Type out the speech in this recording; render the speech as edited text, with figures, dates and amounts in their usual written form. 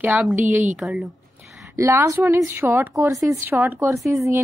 कि आप DAE कर लो। Last one is short courses. Short courses।